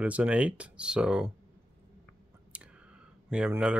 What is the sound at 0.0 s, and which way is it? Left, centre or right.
Speech, centre.